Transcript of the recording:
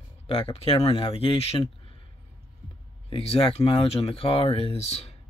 Backup camera, navigation. The exact mileage on the car is